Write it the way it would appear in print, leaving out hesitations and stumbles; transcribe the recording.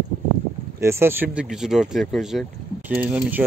Esas şimdi gücünü ortaya koyacak. Ile mücadele.